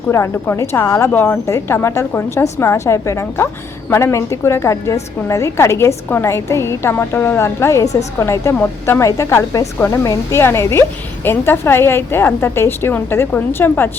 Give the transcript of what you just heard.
కూర వండుకోండి, చాలా బాగుంటుంది. టమాటాలు కొంచెం స్మాష్ అయిపోయాక మనం మెంతి కూర కట్ చేసుకున్నది కడిగేసుకొని అయితే ఈ టమాటాలో దాంట్లో వేసేసుకొని అయితే మొత్తం అయితే కలిపేసుకోండి. మెంతి అనేది ఎంత ఫ్రై అయితే అంత టేస్టీ ఉంటుంది. కొంచెం పచ్చి.